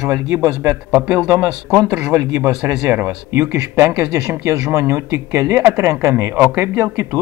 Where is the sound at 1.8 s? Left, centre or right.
Right.